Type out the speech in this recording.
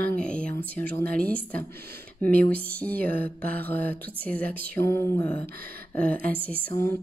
Et ancien journaliste, mais aussi par toutes ses actions incessantes.